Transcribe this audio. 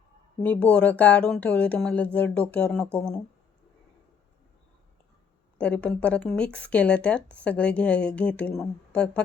मी बोरं काढून ठेवले होते, म्हणलं जड डोक्यावर नको म्हणून, तरी पण परत मिक्स केलं त्यात, सगळे घेतील म्हणून.